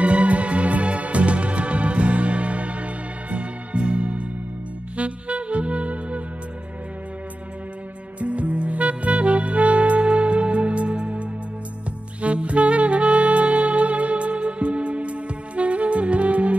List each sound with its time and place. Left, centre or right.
0.0 s music: right
4.9 s saxophone: right
8.2 s music: right
12.2 s saxophone: right